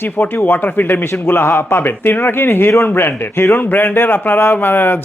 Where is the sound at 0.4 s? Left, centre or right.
Left.